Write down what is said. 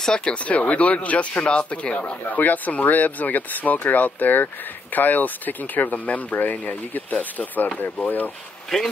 Seconds too. We literally just turned off the camera. We got some ribs and we got the smoker out there. Kyle's taking care of the membrane. Yeah, you get that stuff out of there, boyo. Peyton.